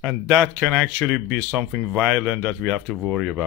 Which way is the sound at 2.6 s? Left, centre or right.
Centre.